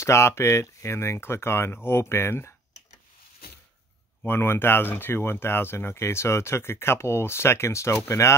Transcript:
Stop it and then click on open. 1 1000, 2 1000. Okay, so it took a couple seconds to open up.